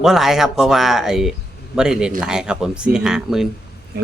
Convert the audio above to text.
บ่หลายครับ เพราะว่าไอ้บ่ได้เล่นหลายครับผม 4-5 หมื่น